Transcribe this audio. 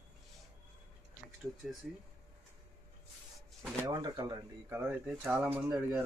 Next వచ్చేసి lavender colour అండి. ఈ కలర్ అయితే చాలా మంది అడిగారు.